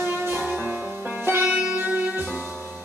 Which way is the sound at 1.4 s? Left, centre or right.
Centre.